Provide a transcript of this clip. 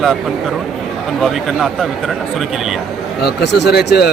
अर्पण करून आपण भाविकांना आता वितरण सुरू केलेली आहे. कसं सर याचं?